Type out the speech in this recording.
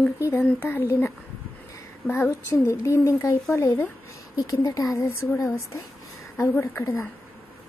ఇదంతా అల్లిన బాగా వచ్చింది. దీన్ని ఇంకా అయిపోలేదు. ఈ కింద టాజల్స్ కూడా వస్తాయి, అవి కూడా కడదాం.